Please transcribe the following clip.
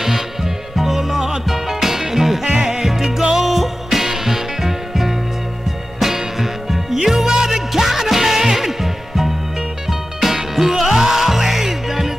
Oh Lord, and you had to go. You were the kind of man who always done his